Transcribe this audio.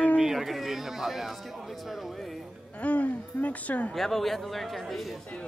And me are gonna be in hip hop now. Just get the mix right away. Mixer. Yeah, but we have to learn transitions too.